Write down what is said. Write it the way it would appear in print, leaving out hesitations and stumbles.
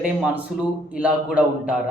మనుషులు ఇలా కూడా ఉంటారా?